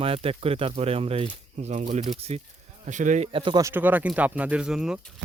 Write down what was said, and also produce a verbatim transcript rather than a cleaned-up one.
মায়া ত্যাগ করে তারপরে আমরা এই জঙ্গলে ঢুকছি। আসলে এত কষ্ট করা কিন্তু আপনাদের জন্য।